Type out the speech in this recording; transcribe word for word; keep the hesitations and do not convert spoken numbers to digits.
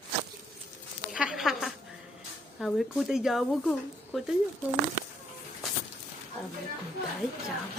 আমি কোথায় যাবো গো? কোথায় যাবো আমি? আমি কোথায় যাবো?